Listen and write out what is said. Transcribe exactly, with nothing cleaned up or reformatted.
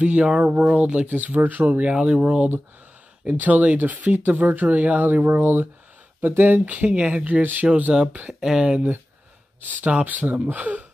V R world, like this virtual reality world, until they defeat the virtual reality world. But then King Andrias shows up and stops them.